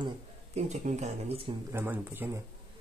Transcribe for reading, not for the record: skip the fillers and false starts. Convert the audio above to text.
Pięcia klinka na niskim, złamanym poziomie.